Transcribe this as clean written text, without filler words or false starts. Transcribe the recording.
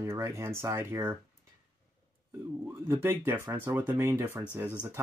On your right hand side here, the big difference, or what the main difference is, is the